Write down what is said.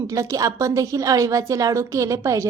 म्हटलं की आपण देखील अळीवाचे लाडू केले पाहिजे.